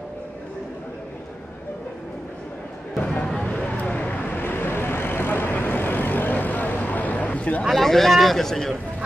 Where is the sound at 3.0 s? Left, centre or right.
Left.